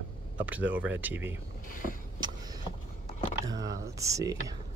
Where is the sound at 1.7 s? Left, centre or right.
Left.